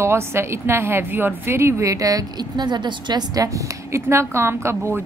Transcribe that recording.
Loss है, इतना heavy और वेरी वेट है, इतना ज़्यादा स्ट्रेस्ड है, इतना काम का बोझ।